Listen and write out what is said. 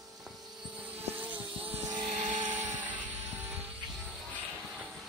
(no speech)